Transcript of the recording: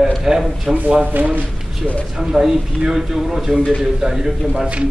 대북 정보 활동은 상당히 비효율적으로 전개되었다 이렇게 말씀.